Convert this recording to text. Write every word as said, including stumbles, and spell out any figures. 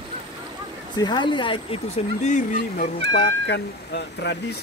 Sihali Aek itu sendiri merupakan uh, tradisi.